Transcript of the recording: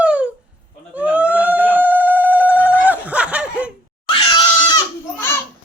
দিলাম দিলাম দিলাম।